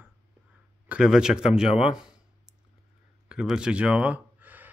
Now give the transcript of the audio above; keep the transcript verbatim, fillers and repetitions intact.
Kreweciak tam działa. Kreweciak działa.